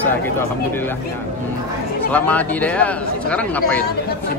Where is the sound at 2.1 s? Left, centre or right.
Centre.